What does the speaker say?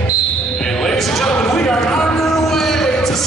And ladies and gentlemen, we are underway to